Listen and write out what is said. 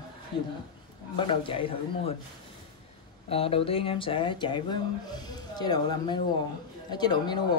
Dùng bắt đầu chạy thử mô hình. Đầu tiên em sẽ chạy với chế độ là manual. Ở chế độ manual.